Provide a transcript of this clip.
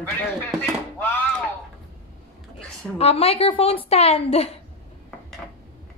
Very expensive. Wow. A microphone stand.